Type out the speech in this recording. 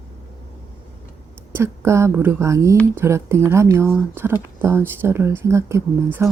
책과 무료 강의, 절약 등을 하며 철없던 시절을 생각해 보면서.